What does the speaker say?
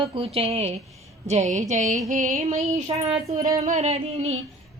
कुचे. जय जय हे महिषासुरमर्दिनी.